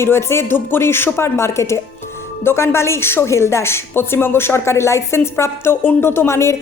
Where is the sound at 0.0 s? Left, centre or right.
Left.